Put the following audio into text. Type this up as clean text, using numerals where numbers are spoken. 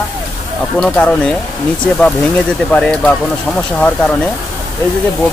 কোনো কারণে নিচে বা ভেঙে যেতে পারে বা কোনো সমস্যা হওয়ার কারণে এই যে।